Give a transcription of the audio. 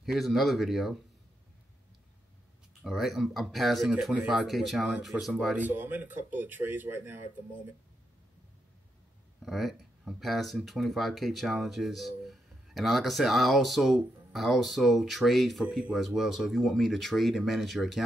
Here's another video. All right, I'm passing a 25K challenge for somebody. So I'm in a couple of trades right now at the moment. All right, I'm passing 25K challenges. And like I said, I also trade for people as well. So if you want me to trade and manage your account,